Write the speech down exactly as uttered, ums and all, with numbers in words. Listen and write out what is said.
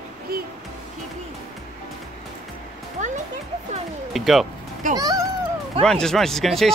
P, P, P. Let me get this on you. Go. Go. No! Run, just run. She's gonna chase.